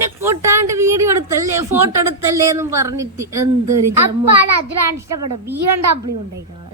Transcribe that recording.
കൂട്ടാണ്ട് video എടുത്തല്ലേ, photo എടുത്തല്ലേ എന്നും പറഞ്ഞിട്ട് എന്തൊരു അപ്പാണ് അതിലാണ് ഇഷ്ടപ്പെടും. BMW ഉണ്ടായിരിക്കുന്നത്.